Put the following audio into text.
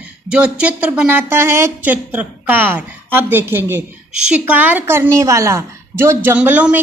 जो चित्र बनाता है चित्रकार। अब देखेंगे शिकार करने वाला, जो जंगलों में।